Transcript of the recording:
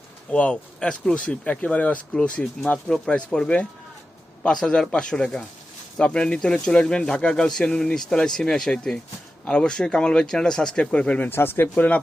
Wow, exclusive, একেবারে exclusive. মাত্র price পড়বে 5500 টাকা। তো আপনারা নিতে হলে চলে আসবেন ঢাকা গাউসিয়া নিচতলায় সিমিয়াশাইতে। আর অবশ্যই কামাল ভাই চ্যানেলটা সাবস্ক্রাইব করে ফেলবেন। সাবস্ক্রাইব করে না।